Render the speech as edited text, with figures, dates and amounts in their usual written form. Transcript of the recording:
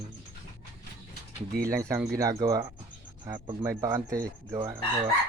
Hindi lang siyang ginagawa. Pag may bakante, gawa na gawa.